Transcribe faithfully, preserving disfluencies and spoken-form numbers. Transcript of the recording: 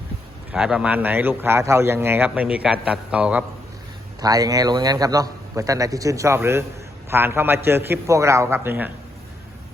ขายประมาณไหนลูกค้าเข้ายังไงครับ ไม่มีการตัดต่อครับ ถ่ายยังไงลงอย่างนั้นครับเนาะเผื่อท่านใดที่ชื่นชอบหรือผ่านเข้ามาเจอคลิปพวกเราครับนี่ฮะ